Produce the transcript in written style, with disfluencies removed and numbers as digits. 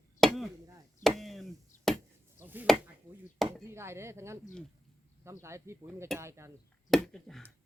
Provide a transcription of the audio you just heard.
ไม่ได้ แม่น บางที่มันอัดปุ๋ยอยู่ตรงที่ได้เด้ถ้างั้น ทำสายที่ปุ๋ยมันกระจายกัน ปุ๋ยกระจาย